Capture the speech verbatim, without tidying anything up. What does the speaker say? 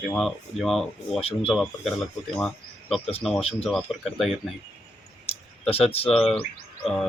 तेव्हा जेव्हा वॉशरूमचा वापर करायला लागतो तेव्हा डॉक्टर्सना वॉशरूमचा वापर करता येत नाही. तसंच.